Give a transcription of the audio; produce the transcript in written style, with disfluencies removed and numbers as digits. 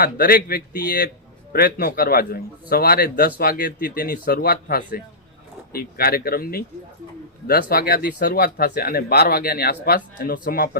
દરેક વ્યક્તિએ પ્રયત્નો કરવા જોઈએ. સવારે 10 વાગ્યાથી તેની શરૂઆત થશે. એ કાર્યક્રમની 10 વાગ્યાથી શરૂઆત થશે અને 12 વાગ્યાની આસપાસ એનું સમાપન.